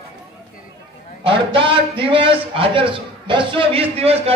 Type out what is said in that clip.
અડધા દિવસ હાજર, 220 દિવસ.